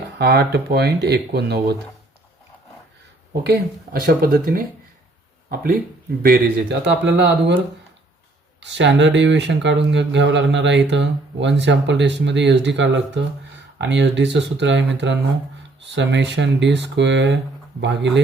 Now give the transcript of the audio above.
8.89. Okay, अशा पद्धतीने आपली बेरीज येते. आता आपल्याला अगोदर स्टँडर्ड डेव्हिएशन काढून घ्यावं लागणार आहे. इथं वन सॅम्पल टेस्टमध्ये SD काढावं लागतं आणि SDचं सूत्र आहे मित्रांनो, summation D square भागिले.